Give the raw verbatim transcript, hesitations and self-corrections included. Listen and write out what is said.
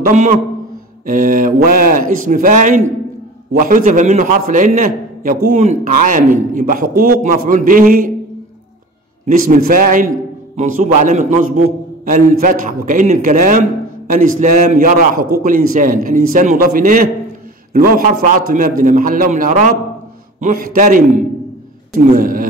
الضمة آه واسم فاعل وحذف منه حرف العلة يكون عامل، يبقى حقوق مفعول به لاسم الفاعل منصوب علامة نصبه الفتحة. وكأن الكلام الإسلام يرى حقوق الإنسان، الإنسان مضاف إليه، الواو حرف عطف مبني لا محل له من الإعراب، محترم اسم.